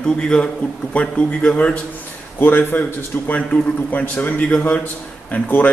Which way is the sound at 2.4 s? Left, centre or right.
Left.